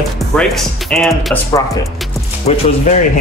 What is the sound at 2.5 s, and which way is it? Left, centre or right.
Speech, left.